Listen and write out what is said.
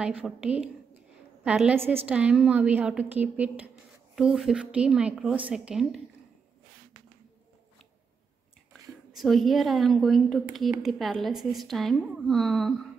540. Paralysis time we have to keep it 250 microsecond. So here I am going to keep the paralysis time.